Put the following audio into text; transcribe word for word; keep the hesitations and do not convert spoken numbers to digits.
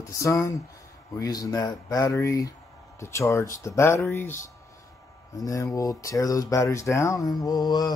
The sun. We're using that battery to charge the batteries, and then we'll tear those batteries down and we'll uh,